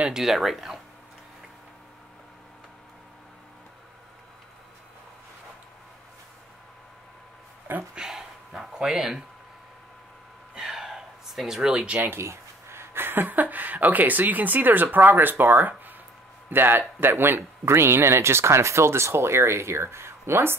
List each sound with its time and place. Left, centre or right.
0.1 s speech: centre
7.9 s a sound: centre
10.5 s gasp: centre
12.1 s speech: right
17.6 s speech: right